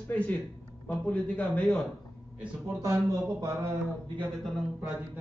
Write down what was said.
Face it, pampolitika, Mayor, eh, suportahan mo ako para bigyan kita ng project.